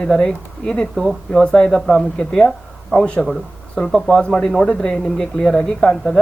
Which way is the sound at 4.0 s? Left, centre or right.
Centre.